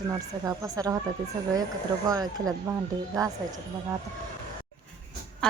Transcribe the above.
सगळा पसारा होता ते सगळं एकत्र गोळा केलं, भांडे घासायचे बघा आता.